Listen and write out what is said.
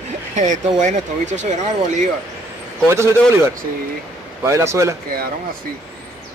Esto bueno, estos bichos subieron al Bolívar. ¿Con esto subiste a Bolívar? Sí. Va a ver la suela. Quedaron así.